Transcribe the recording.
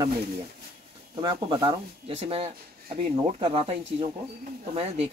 नहीं लिया। तो मैं आपको बता रहा हूँ, जैसे मैं अभी नोट कर रहा था इन चीज़ों को, तो मैंने देखा।